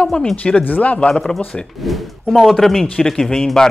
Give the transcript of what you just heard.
É uma mentira deslavada para você. Uma outra mentira que vem.